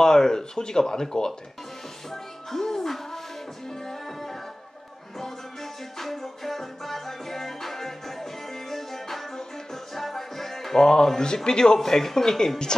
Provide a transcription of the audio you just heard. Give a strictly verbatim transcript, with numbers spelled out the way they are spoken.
할 소지가 많을 것 같아. 와, 뮤직비디오 배경이.